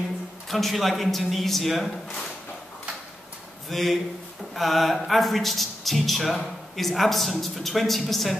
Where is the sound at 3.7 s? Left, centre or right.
Centre.